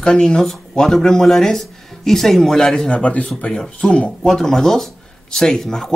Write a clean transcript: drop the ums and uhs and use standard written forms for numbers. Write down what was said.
Caninos, 4 premolares y 6 molares en la parte superior. Sumo 4 más 2, 6 más 4.